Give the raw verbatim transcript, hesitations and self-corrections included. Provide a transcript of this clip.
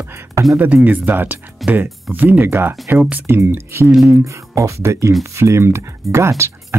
Another thing is that the vinegar helps in healing of the inflamed gut.